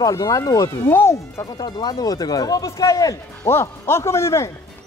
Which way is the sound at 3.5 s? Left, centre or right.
Left.